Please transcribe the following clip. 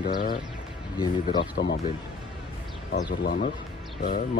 Yeni bir avtomobil hazırlanır və.